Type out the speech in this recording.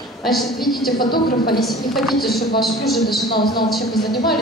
Значит, видите фотографа, если не хотите, чтобы ваш муж или жена узнал, чем вы занимались,